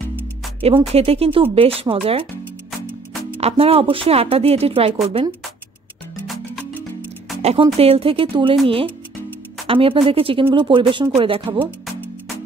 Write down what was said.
এবং খেতে কিন্তু বেশ মজার। আপনারা অবশ্যই আটা দিয়ে এটি ট্রাই করবেন। এখন তেল থেকে তুলে নিয়ে আমি আপনাদেরকে চিকেনগুলো পরিবেশন করে দেখাবো।